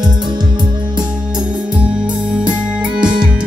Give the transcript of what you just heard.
(no speech)